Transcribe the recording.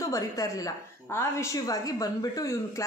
ಬರೀತಾ ಇರಲಿಲ್ಲ. ಆ ವಿಷಯವಾಗಿ ಬಂದ್ಬಿಟ್ಟು ಇವ್ನು.